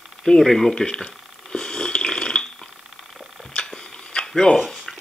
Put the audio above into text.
Tuurin mukista. Joo.